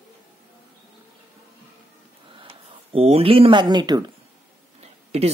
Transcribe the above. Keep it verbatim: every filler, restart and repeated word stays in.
Only in magnitude. It is.